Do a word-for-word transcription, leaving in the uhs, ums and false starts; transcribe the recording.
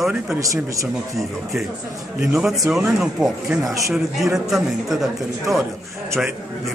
Per il semplice motivo che l'innovazione non può che nascere direttamente dal territorio, cioè.